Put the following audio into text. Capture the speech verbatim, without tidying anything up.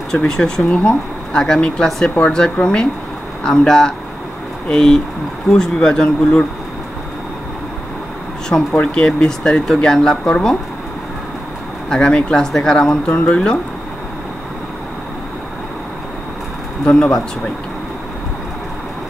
বিষয়সমূহ। আগামী ক্লাসে পর্যায়ক্রমে আমরা এই কোষ বিভাজনগুলোর সম্পর্কে বিস্তারিত জ্ঞান লাভ করব। আগামী ক্লাস দেখার আমন্ত্রণ রইল। ধন্যবাদ সবাইকে।